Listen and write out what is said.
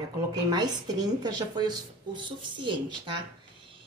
Eu coloquei mais 30, já foi o suficiente, tá?